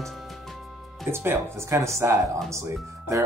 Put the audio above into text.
It's failed. It's kind of sad, honestly. There